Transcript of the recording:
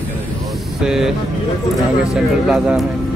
से यहाँ के सेंट्रल प्लाजा में।